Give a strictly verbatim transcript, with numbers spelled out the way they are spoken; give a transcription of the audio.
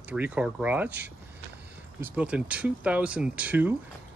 Three-car garage. It was built in two thousand two.